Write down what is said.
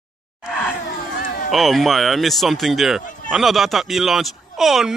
Oh my, I missed something there. Another attack being launched. Oh.